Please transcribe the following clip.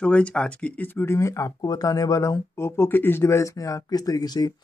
तो गाइस आज की इस वीडियो में आपको बताने वाला हूँ ओप्पो के इस डिवाइस में आप किस तरीके से।